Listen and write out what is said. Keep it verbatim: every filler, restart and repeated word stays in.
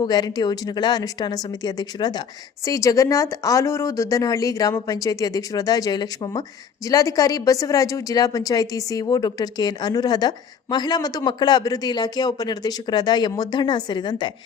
Guarantee ಯೋಜನೆಗಳ ಅನುಷ್ಠಾನ ಸಮಿತಿ ಅಧ್ಯಕ್ಷರಾದ ಸಿ ಜಗನ್ನಾಥ್, ಆಲೂರು ದುದ್ದನಹಳ್ಳಿ ಗ್ರಾಮ ಪಂಚಾಯಿತಿ ಅಧ್ಯಕ್ಷರಾದ ಜಯಲಕ್ಷ್ಮಮ್ಮ, ಜಿಲ್ಲಾಧಿಕಾರಿ ಬಸವರಾಜು, ಜಿಲ್ಲಾ panchayat CEO doctor K N Anuradha, ಮಹಿಳಾ ಮತ್ತು ಮಕ್ಕಳ ಅಭಿವೃದ್ಧಿ ಇಲಾಖೆಯ ಉಪನಿರ್ದೇಶಕರಾದ ಎಂ ಮುದ್ದಣ್ಣ ಸೇರಿದಂತೆ.